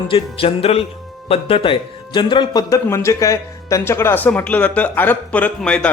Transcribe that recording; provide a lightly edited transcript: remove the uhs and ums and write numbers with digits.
म्हणजे जनरल पद्धत आहे. जनरल पद्धत म्हणजे काय? त्यांच्याकडे असं म्हटलं जातं, आरत परत मैदान.